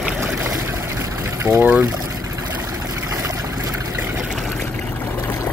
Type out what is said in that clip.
Forward.